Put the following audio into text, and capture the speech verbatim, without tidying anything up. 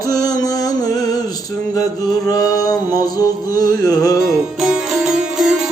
Altının üstünde duramaz oldu yok.